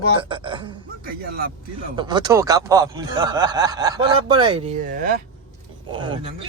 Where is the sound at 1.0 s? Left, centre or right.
Right.